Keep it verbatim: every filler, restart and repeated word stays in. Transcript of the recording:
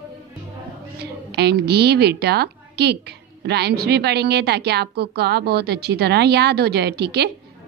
And give it a kick. Rhymes भी पढ़ेंगे ताकि आपको का बहुत अच्छी तरह याद हो जाए, ठीक है।